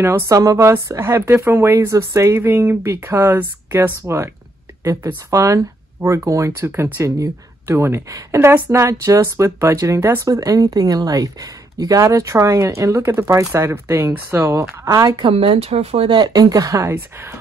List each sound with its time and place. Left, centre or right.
0.3 s speech: right
4.8 s speech: right
10.2 s speech: right
15.1 s speech: right
16.1 s speech: right
16.8 s speech: right